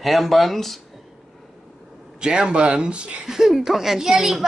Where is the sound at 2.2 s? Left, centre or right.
Centre.